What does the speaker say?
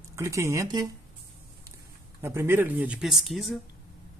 Clique em Enter na primeira linha de pesquisa.